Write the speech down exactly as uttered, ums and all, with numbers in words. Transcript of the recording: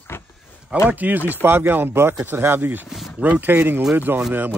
I like to use these five gallon buckets that have these rotating lids on them.